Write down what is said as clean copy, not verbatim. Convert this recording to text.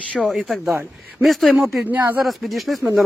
Що і так далі. Ми стоїмо півдня, зараз підійшли ми.